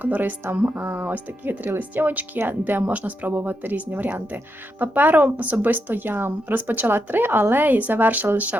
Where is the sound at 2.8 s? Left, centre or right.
Right.